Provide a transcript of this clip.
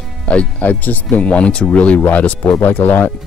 I've just been wanting to really ride a sport bike a lot.